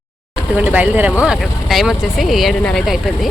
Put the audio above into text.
ఇదిగోండి బయలుదేరాము. అక్కడ టైం వచ్చేసి 7:30 అయితే అయిపోయింది.